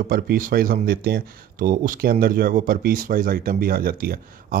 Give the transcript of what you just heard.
पर piece wise हम देते हैं, तो उसके अंदर जो है वो पर piece wise item भी आ जाती है।